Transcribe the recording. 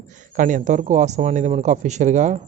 కానీ ఎంతవరకు వాస్తవం అనేది మనకు అఫీషియల్గా.